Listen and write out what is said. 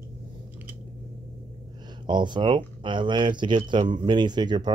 Also, I managed to get some minifigure parts.